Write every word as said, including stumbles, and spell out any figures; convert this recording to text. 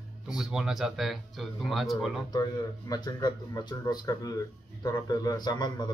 तुम कुछ बोलना चाहते हैं तो तुम आज बोलो। तो ये मचिंग का मचिंग दोस्त का भी थोड़ा पहले सामान मतलब।